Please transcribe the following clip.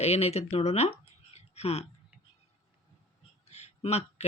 ಏನೈತೆ ಅಂತ ನೋಡೋಣ. ಹಾಂ, ಮಕ್ಕಳೇ.